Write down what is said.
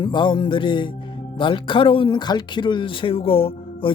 마음들이 날카로운 갈퀴를 세우고.